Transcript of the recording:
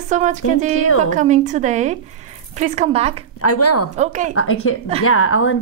So much, Thank Candy, for coming today. Please come back. I will. Okay. I can't. Yeah, I'll.